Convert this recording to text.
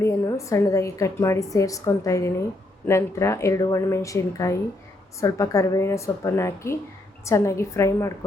ಸಣ್ಣದಾಗಿ ಕಟ್ ಮಾಡಿ ಸೇರಿಸ್ಕೊತಾ ಇದ್ದೀನಿ. ನಂತರ 2 ಒಣಮೆಣ್ಸಿನ್ಕಾಯಿ, ಸ್ವಲ್ಪ ಕರಿಬೇವಿನ ಸೊಪ್ಪನ್ನು ಹಾಕಿ ಚೆನ್ನಾಗಿ ಫ್ರೈ ಮಾಡ್ಕೊ.